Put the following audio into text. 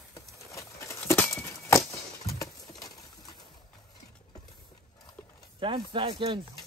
10 seconds.